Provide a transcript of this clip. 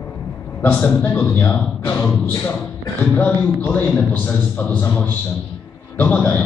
Następnego dnia Karol Gustaw wyprawił kolejne poselstwa do Zamościa, domagając